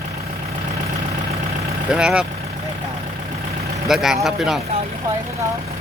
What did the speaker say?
เป็นไงครับ ได้การครับพี่น้อง เก่าอีคอยคือเก่า